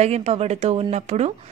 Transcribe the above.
తొలగింపబడుతూ ఉన్నప్పుడు.